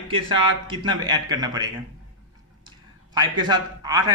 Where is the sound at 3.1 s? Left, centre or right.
Centre.